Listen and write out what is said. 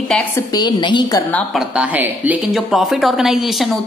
Tax पे नहीं करना पड़ता है। लेकिन जो प्रॉफिट ऑर्गेनाइजेशन होती